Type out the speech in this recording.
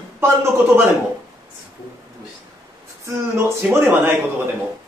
一般の言葉でも、普通の下ではない言葉でも。